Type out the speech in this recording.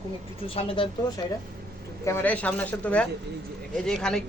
একটু সামনে দেন তো শাড়িটা, ক্যামেরায় সামনে আসেন তো ভাইয়া। এই যে এখানে।